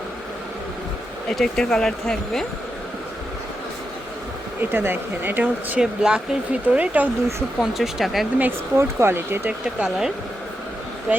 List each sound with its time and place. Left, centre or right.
1.3 s speech: centre
4.6 s speech: right
5.8 s speech: centre
7.6 s speech: centre
8.4 s speech: right
9.5 s speech: centre
11.1 s speech: centre